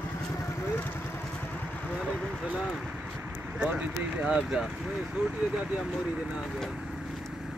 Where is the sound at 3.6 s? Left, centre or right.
Right.